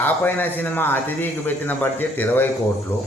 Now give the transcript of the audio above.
ఆ పైన సినిమా అతిథికి పెట్టిన బడ్జెట్ 20 కోట్లు.